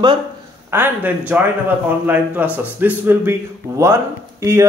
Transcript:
And then join our online classes. This will be 1 year.